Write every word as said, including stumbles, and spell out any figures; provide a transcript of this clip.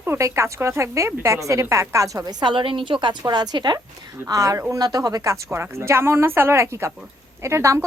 পুরোটাই কাজ করা থাকবে, ব্যাক সাইডে কাজ হবে, সালোয়ারের নিচেও কাজ করা আছে এটার, আর ওড়নাতে হবে কাজ করা। জামা ওড়না সালোয়ার একই কাপড়। এটার দাম?